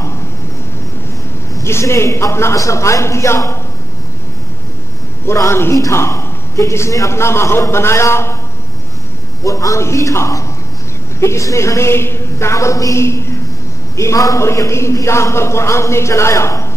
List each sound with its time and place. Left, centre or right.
1.5 s a man's voice: left
5.5 s a man's voice: left
9.4 s a man's voice: left